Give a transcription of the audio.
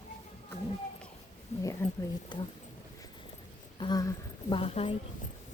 Okay. May ano rito. Ah, bahay.